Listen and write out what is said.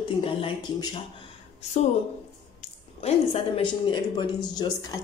Think I like him, sha. So when they started mentioning it, everybody's just catching.